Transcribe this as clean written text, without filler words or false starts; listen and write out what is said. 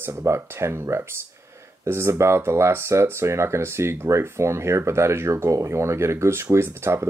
Of about 10 reps. This is about the last set, so you're not going to see great form here, but that is your goal. You want to get a good squeeze at the top of the